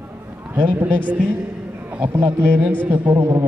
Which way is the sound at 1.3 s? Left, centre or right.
Right.